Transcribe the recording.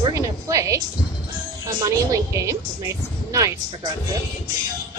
We're going to play a Money Link game. Nice, nice progressive.